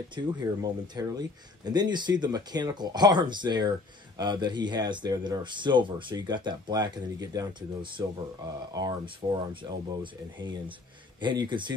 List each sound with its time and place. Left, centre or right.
0.1 s speech: centre
11.1 s speech: centre